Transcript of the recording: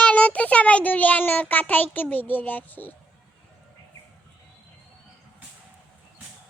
আনো তো সবাই দূরে আনো, কাথাইকে বেঁধে রাখি।